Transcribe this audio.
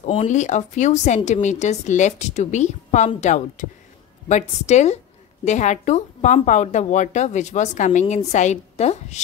Only a few centimeters left to be pumped out. But still, they had to pump out the water which was coming inside the